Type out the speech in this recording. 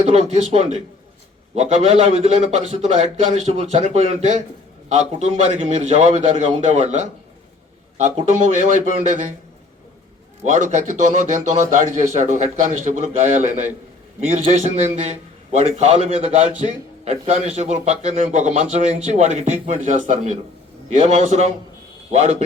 చేతిలోకి తీసుకోండి. ఒకవేళ విధులేని పరిస్థితుల్లో హెడ్ కానిస్టేబుల్ చనిపోయి ఉంటే ఆ కుటుంబానికి మీరు జవాబుదారిగా ఉండేవాళ్ళ? ఆ కుటుంబం ఏమైపోయి ఉండేది? వాడు కత్తితోనో దేంతోనో దాడి చేశాడు, హెడ్ కానిస్టేబుల్ గాయాలైనాయి. మీరు చేసింది ఏంది? వాడి కాలు మీద కాల్చి హెడ్ కానిస్టేబుల్ పక్కనే ఇంకొక మంచం వేయించి వాడికి ట్రీట్మెంట్ చేస్తారు మీరు. ఏం అవసరం? వాడు?